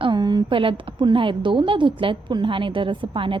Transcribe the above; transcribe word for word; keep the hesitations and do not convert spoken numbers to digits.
पहिला पुन्हा एक दोनदा धुतल्यात, पुन्हा आणि एकदा असं पाण्यात.